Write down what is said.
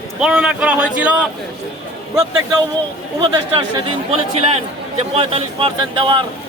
বর্ণনা করা হয়েছিল। প্রত্যেকটা উপদেষ্টা সেদিন বলেছিলেন যে 45% দেওয়ার।